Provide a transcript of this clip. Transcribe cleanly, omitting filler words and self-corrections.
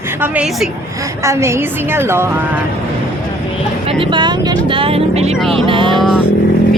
Amazing, amazing aloha. Ah, di ba? Ang ganda ng Pilipinas. Oo.